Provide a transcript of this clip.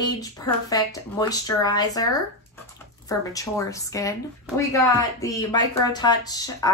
Age Perfect Moisturizer for mature skin. We got the Microtouch